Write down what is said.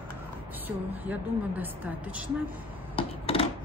Все, я думаю, достаточно.